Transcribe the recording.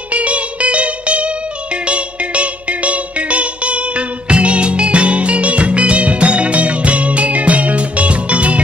(no speech)